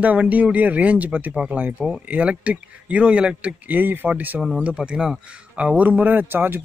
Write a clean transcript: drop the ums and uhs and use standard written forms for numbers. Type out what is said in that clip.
இந்த வண்டியுடைய ரேஞ்ச் பற்றி பார்க்கலாம். இப்போது hero electric AE47 வந்து பார்த்திங்கன்னா ஒரு முறை சார்ஜ்.